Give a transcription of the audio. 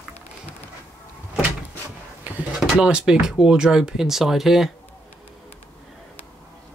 Nice big wardrobe inside here.